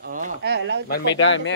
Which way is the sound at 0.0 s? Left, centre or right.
Right.